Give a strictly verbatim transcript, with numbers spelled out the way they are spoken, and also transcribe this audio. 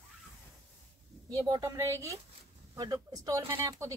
ये बॉटम रहेगी और स्टॉल मैंने आपको।